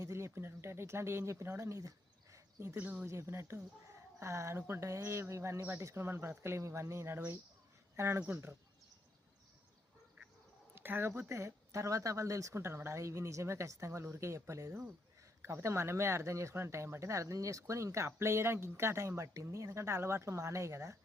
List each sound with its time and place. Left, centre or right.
0.0 s speech: right
2.3 s a sound: right
2.7 s speech: right
3.1 s speech: right
10.8 s speech: right